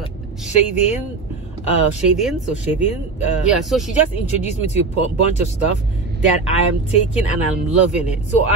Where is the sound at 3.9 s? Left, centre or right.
Centre.